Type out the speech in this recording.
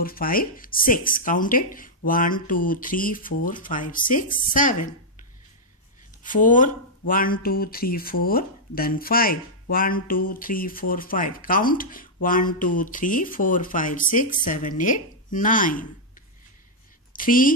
5, 6. Count it. 1, 2, 3, 4, 5, 6, 7. 4, 1, 2, 3, 4, then 5. 1, 2, 3, 4, 5. Count. 1, 2, 3, 4, 5, 6, 7, 8, 9. 3.